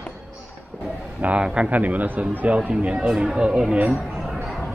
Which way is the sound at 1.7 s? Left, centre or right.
Right.